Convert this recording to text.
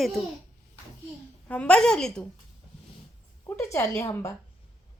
तू हंबा झाली, तू कुठे चालली हंबा?